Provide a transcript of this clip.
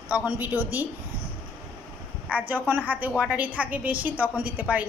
তখন ভিডিও দিই, আর যখন হাতে অর্ডারই থাকে বেশি তখন দিতে পারি।